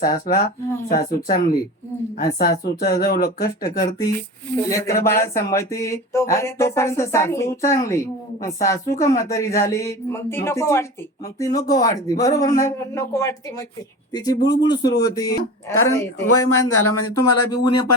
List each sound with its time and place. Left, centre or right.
0.0 s speech: left
4.5 s speech: centre
14.3 s speech: left
15.1 s speech: centre
15.7 s speech: left